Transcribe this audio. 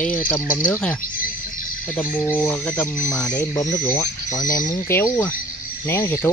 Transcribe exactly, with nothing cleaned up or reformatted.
Cái tôm bơm nước ha, cái tôm mua cái tôm mà để bơm nước ruộng á. Còn anh em muốn kéo nén thì thuốc.